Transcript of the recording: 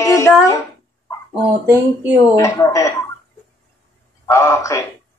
You daw. Oh, thank you. Okay.